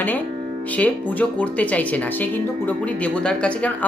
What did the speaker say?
মানে সে পুজো করতে চাইছে না, সে কিন্তু পুরোপুরি দেবতার কাছে। কারণ।